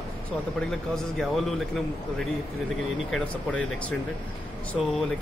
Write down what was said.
So ಅಂತ particular ಕಾಸಸ್ಗೆ ಯಾವಾಗಲೂ like ನಮ್ಮ ರೆಡಿ ಇರ್ತೀನಿ, like any kind of support I extended. So like.